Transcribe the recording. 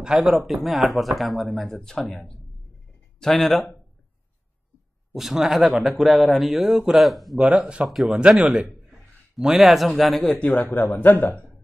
Fibre अप्टिकमै 8 वर्ष काम गर्ने मान्छे छ नि हामी, छैन र? उसँग आधा घन्टा कुरा गरेर अनि यो कुरा गर सक्यो भन्छ नि उसले। मैले आजसम्म जानेको यतिवटा कुरा भन्छ नि त।